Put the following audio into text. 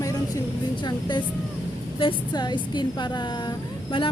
Mayroon din siyang test sa skin para malaman.